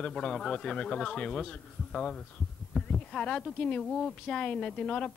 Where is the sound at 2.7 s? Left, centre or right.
Centre.